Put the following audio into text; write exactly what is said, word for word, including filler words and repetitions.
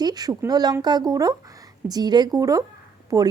শুকনো লঙ্কা গুঁড়ো, জিরে গুঁড়ো।